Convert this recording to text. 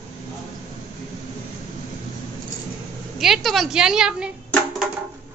Gate तो बंद किया नहीं आपने।